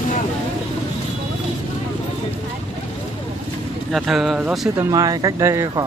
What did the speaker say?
Nhà thờ giáo xứ Tân Mai cách đây khoảng